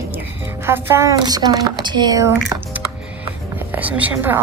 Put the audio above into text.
Hot phone, I'm just going to, I'm just gonna put